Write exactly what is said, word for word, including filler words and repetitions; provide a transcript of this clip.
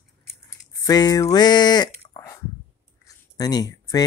V W. Nah ini V.